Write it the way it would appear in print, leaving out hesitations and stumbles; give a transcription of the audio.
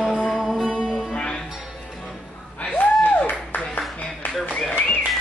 Brian, I used to take you camping. There we go.